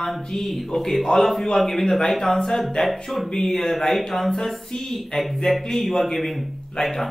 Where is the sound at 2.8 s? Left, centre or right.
Centre.